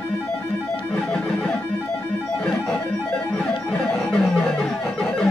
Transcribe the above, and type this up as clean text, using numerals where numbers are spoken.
(no speech)